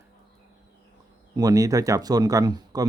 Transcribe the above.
งวดนี้ถ้าจับโซนกันก็